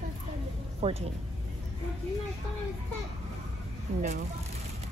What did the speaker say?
14. 14, I thought it was 10. No.